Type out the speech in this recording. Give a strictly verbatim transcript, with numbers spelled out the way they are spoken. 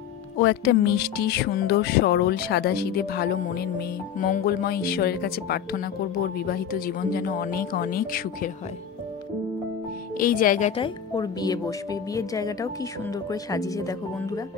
ও একটা মিষ্টি, সুন্দর, সরল, সাদাসিধে, ভালো মনের মেয়ে। মঙ্গলময় ঈশ্বরের কাছে প্রার্থনা করব ওর বিবাহিত জীবন যেন অনেক অনেক সুখের হয়। এই জায়গাটায় ওর বিয়ে বসবে। বিয়ের জায়গাটাও কি সুন্দর করে সাজিয়েছে দেখো বন্ধুরা।